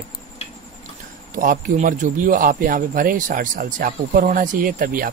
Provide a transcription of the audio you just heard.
तो आपकी उम्र जो भी हो आप यहाँ पे भरे, 60 साल से आप ऊपर होना चाहिए तभी आप।